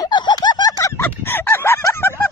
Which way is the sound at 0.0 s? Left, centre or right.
Left.